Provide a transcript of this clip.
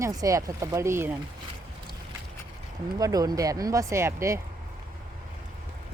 ยังแซ่บสตรอเบอรี่นั่น มันบ่โดนแดดมันบ่แซ่บเด้